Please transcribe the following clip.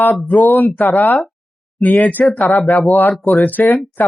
Drone তারা নিয়েছে, তারা ব্যবহার করেছে।